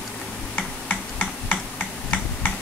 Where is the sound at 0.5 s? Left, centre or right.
Left.